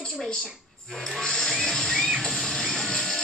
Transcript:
Situation.